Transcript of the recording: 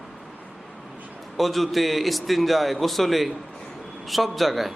অজুতে, ইস্তিনজায়, গোসলে, সব জায়গায়।